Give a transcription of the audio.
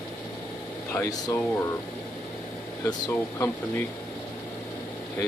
Paiso or Piso Company.